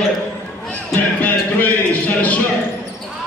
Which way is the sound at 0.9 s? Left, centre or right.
Left.